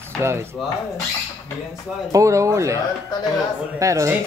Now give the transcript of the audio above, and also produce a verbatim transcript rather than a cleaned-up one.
Suave. Suave, bien suave. Puro hule. Pero.